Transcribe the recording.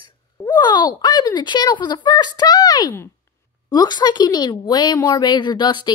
Whoa, I'm in the channel for the first time! Looks like you need way more Major Dusty.